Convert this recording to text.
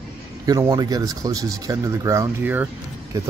You're going to want to get as close as you can to the ground here. Get